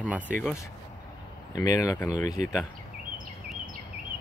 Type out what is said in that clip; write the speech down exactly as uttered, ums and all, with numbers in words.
Más higos. Y miren lo que nos visita.